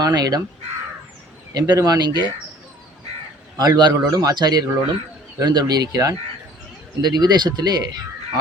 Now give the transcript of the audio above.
இடம். எம்பெருமான் இங்கே ஆழ்வார்களோடும் ஆச்சாரியர்களோடும் எழுந்தருளியிருக்கிறான். இந்த திவ்யதேசத்திலே.